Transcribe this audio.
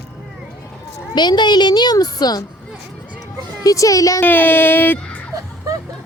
Ben de eğleniyor musun? Hiç eğlen. Evet.